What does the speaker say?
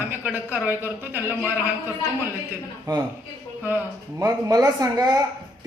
आम्ही कडक कारवाई करतो, त्यांना मारहाण करतो म्हणले ते. हा. मग मला सांगा.